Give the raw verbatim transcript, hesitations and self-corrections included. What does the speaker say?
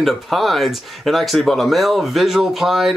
Into pieds and actually bought a male visual pied.